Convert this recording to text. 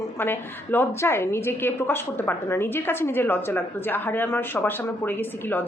মানে লজ্জায় নিজেকে প্রকাশ করতে পারতেন না, নিজের কাছে নিজের লজ্জা লাগতো যে আহারে আমার সবার সামনে পড়ে গেছি, কি লজ্জা।